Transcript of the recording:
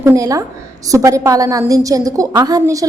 సుపరిపాలన అందించేందుకు అహర్నిశలు.